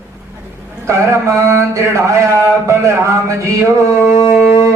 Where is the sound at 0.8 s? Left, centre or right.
Right.